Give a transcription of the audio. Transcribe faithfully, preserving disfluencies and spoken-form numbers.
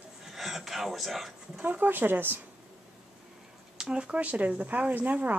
The power's out. Of course it is. Of course it is. The power is never on.